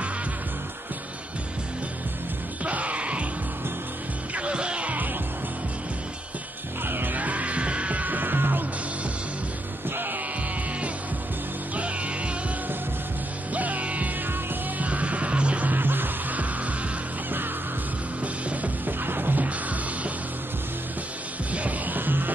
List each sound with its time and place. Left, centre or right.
2.6 s music: right
4.4 s music: right
6.8 s music: right
11.7 s music: right
13.5 s music: right
15.7 s music: right
18.2 s music: right
19.0 s music: right
21.5 s music: right